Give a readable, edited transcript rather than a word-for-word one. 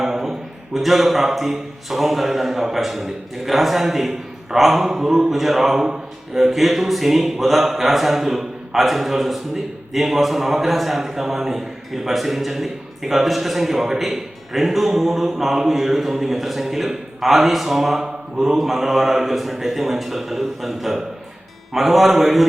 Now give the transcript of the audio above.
ఉద్యోగ ప్రాప్తి, సుఖం కలగడానికి అవకాశం ఉంది. ఇక గ్రహశాంతి రాహు, గురు, కుజ, రాహు, కేతు, శని, బుధ గ్రహశాంతులు ఆచరించవలసి వస్తుంది. దీనికోసం నవగ్రహ శాంతి క్రమాన్ని మీరు పరిశీలించండి. ఇక అదృష్ట సంఖ్య 1, 2, 3, 4, 7, 9 మిత్ర సంఖ్యలు. ఆది, సోమ, గురు, మంగళవారాలు కలిసినట్టయితే మంచి ఫలితాలు పొందుతారు. మగవారు వైడూర్య.